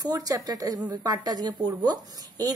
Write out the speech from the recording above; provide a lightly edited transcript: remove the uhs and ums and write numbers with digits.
Fourth chapter পার্টটা আজকে পড়বো। এই।